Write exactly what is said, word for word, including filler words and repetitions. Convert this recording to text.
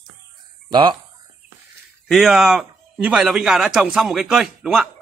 Đó. Thì uh, như vậy là Vinh Gà đã trồng xong một cái cây đúng không ạ?